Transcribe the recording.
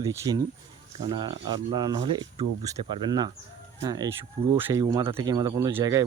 দেখিয়ে নিই, কেননা আপনারা নাহলে একটুও বুঝতে পারবেন না। হ্যাঁ, এই পুরো সেই ও মাথা থেকে এ মাথা পর্যন্ত জায়গায়।